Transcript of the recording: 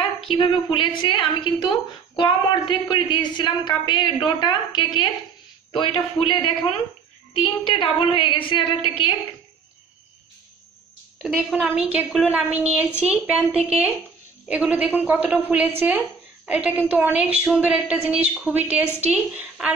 কিভাবে ফুলেছে। আমি কিন্তু কম অর্ধেক করে দিয়েছিলাম কাপে ডোটা কেকের, তো এটা ফুলে দেখুন তিনটে ডাবল হয়ে গেছে আর একটা কেক। তো দেখুন আমি কেকগুলো নামিয়ে নিয়েছি প্যান থেকে। এগুলো দেখুন কতটা ফুলেছে। আর এটা কিন্তু অনেক সুন্দর একটা জিনিস, খুবই টেস্টি। আর